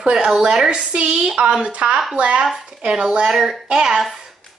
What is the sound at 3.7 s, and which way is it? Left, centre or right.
Speech, centre.